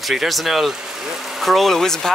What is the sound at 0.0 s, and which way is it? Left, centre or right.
Speech, centre.